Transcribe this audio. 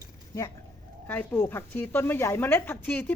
เนี่ยใครปลูกผักชีต้นไม่ใหญ่เมล็ดผักชีที่